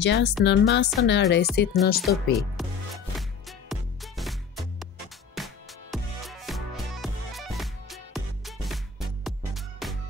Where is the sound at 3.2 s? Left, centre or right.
Centre.